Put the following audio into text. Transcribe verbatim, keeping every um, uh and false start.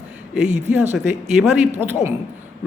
এই ইতিহাসেতে এবারই প্রথম।